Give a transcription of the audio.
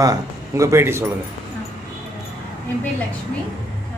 உங்கள் பேட்டி சொல்லுங்கள். என் பேர் லக்ஷ்மி.